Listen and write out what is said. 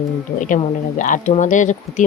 কিন্তু এটা মনে রাখবে। আর তোমাদের ক্ষতি।